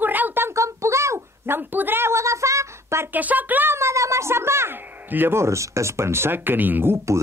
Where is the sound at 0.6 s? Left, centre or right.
Right.